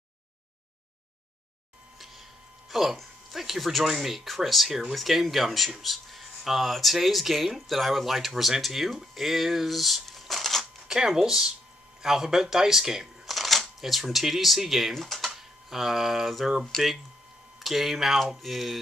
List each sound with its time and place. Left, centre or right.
2.7 s speech: centre
10.9 s speech: centre